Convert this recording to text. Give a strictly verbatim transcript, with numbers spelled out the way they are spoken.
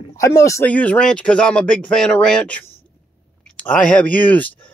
I mostly use ranch 'cause I'm a big fan of ranch. I have used